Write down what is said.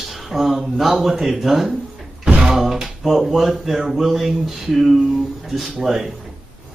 Not what they've done, but what they're willing to display.